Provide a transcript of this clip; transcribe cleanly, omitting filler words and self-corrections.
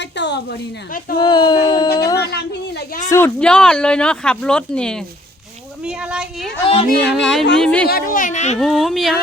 ไปต่อบ่นี่นะ ไปต่อก็จะมาลำที่นี่แหละย่า สุดยอดเลยเนาะขับรถนี่ มีอะไรอีก มีอะไรมี เสือด้วยนะ โอ้โหมีอะไร